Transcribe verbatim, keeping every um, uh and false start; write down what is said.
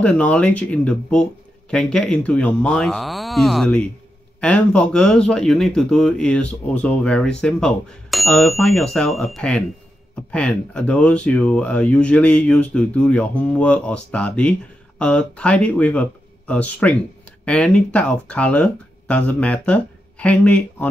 The knowledge in the book can get into your mind Ah. easily. And for girls, what you need to do is also very simple. Uh, find yourself a pen. A pen, uh, those you uh, usually use to do your homework or study. Uh, tie it with a, a string, any type of color, doesn't matter. Hang it on.